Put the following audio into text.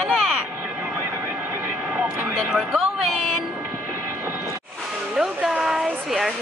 And then we're going. Hello guys, we are